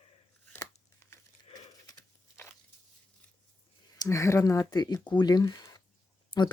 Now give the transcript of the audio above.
Гранати і кулі. От.